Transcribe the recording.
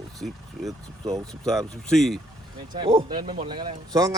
10 11 12 13 14 ไม่ใช่ โอ้ เดินไปหมดเลยก็ได้ สอง